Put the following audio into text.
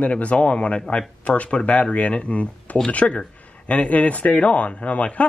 That it was on when I first put a battery in it and pulled the trigger, and it stayed on. And I'm like, huh.